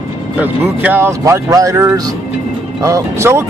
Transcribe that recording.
There's moo cows, bike riders. So we'll